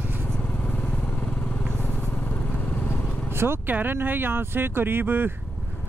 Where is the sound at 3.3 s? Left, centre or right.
Right.